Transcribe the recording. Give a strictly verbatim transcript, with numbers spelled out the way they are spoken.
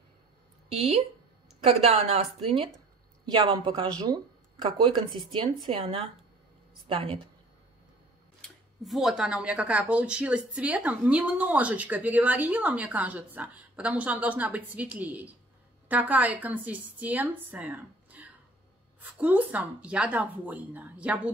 И когда она остынет, я вам покажу, какой консистенции она станет. Вот она у меня какая получилась цветом. Немножечко переварила, мне кажется, потому что она должна быть светлей. Такая консистенция. Вкусом я довольна. Я буду